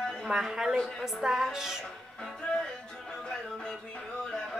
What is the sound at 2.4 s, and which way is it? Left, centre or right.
Music, centre.